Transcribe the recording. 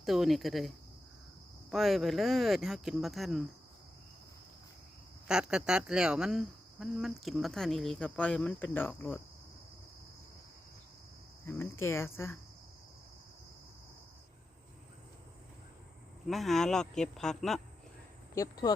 ตูนี่ก็เลย ปล่อยไปเลยเฮากินบ่ทัน ตัดก็ตัดแล้วมันกินบ่ทันอีหลีก็ปล่อยให้มันเป็นดอกโลด ให้มันแก่ซะ มาหาลอกเก็บผักเนาะ เก็บถั่ว